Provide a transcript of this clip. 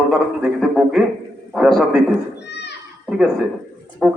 করেন, দেখি যে বুকে প্রেশার দিতেছে, ঠিক আছে। বুকে।